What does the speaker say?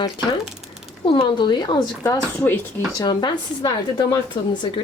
Bundan dolayı azıcık daha su ekleyeceğim ben. Sizler de damak tadınıza göre.